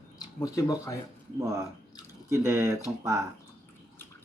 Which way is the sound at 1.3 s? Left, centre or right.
Centre.